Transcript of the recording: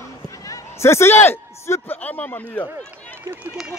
C'est essayé. Super. Ah, mamma mia.